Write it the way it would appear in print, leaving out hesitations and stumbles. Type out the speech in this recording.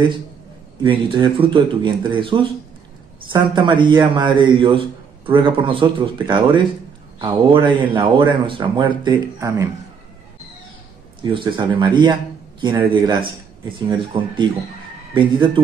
Y bendito es el fruto de tu vientre, Jesús. Santa María, Madre de Dios, ruega por nosotros pecadores, ahora y en la hora de nuestra muerte. Amén. Dios te salve María, llena eres de gracia, el Señor es contigo. Bendita tú